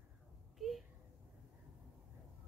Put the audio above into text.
কি?